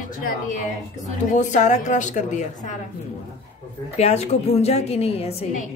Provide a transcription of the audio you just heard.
डाली है। तो वो सारा क्रश कर दिया? सारा। प्याज को भूंजा कि नहीं ऐसे ही? नहीं।